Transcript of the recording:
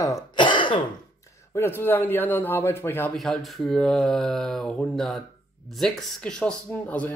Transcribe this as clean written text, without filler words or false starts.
Und dazu sagen, die anderen Arbeitsspeicher habe ich halt für 106 geschossen, also.